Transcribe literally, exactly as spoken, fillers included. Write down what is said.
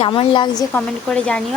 কেমন লাগছে কমেন্ট করে জানিও।